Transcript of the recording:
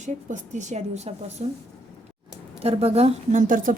35 या दिवसापासून. तर बघा, नंतरचं.